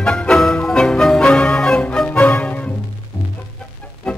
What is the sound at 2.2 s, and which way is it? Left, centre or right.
Music, left.